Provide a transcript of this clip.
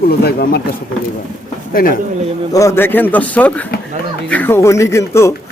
স্কুলে যাইবা, মাদ্রাসাতে যাইবা, তাই না? তো দেখেন দর্শক, উনি কিন্তু।